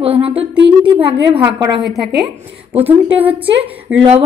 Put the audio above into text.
প্রধানত তিনটি ভাগে ভাগ করা হয়ে থাকে। প্রথমটি হচ্ছে লবণ।